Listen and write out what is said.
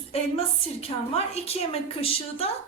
Elma sirkem var. 2 yemek kaşığı da